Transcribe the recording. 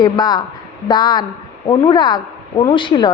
সেবা, দান, অনুরাগ, অনুশীলন।